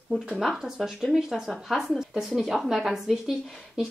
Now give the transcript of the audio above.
Gut gemacht, das war stimmig, das war passend. Das finde ich auch immer ganz wichtig. Nicht